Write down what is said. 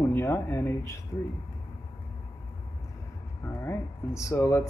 NH3. All right, and so let's